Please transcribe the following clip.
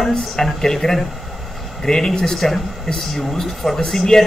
And Kellgren grading system is used for the severity.